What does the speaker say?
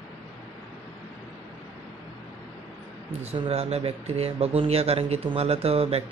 दिसून राहिला बॅक्टेरिया, बघून घ्या, कारण की तुम्हाला तर बॅक्टेरिया.